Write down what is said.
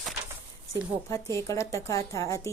16 ภัทเทกรัตตคาถา